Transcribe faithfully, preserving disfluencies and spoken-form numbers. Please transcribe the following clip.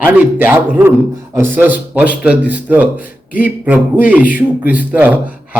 आणि त्यावरून असं स्पष्ट दिसतं की प्रभू येशू ख्रिस्त. हा.